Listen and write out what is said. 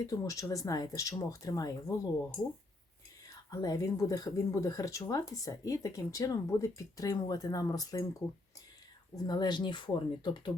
Тому що ви знаєте, що мох тримає вологу, але він буде харчуватися і таким чином буде підтримувати нам рослинку в належній формі. Тобто